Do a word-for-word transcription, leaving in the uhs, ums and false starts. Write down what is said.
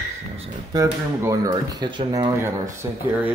There's our bedroom. We're going to our kitchen now. We got our sink area.